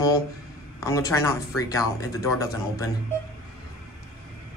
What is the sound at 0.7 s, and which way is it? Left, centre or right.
Speech, centre.